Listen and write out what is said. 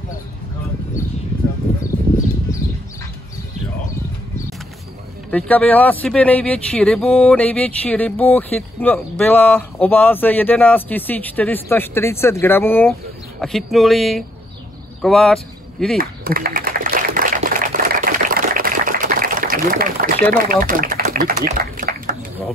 Teďka vyhlásíme největší rybu. Největší rybu byla o váze 11 440 gramů a chytnul ji Kovář Jiří. Ještě jednou blahopřeji. Dík.